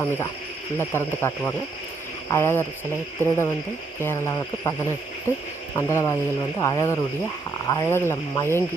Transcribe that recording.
தான் ஃபுல்லாக திறந்து காட்டுவாங்க. அழகர் சிலை திருட வந்து கேரளாவுக்கு 18 மந்திரவாதிகள் வந்து அழகருடைய அழகில் மயங்கி.